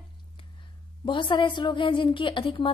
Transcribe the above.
बहुत सारे ऐसे लोग हैं जिनकी अधिक मात्रा।